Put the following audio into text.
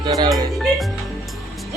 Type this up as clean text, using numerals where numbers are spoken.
કરાવે છે.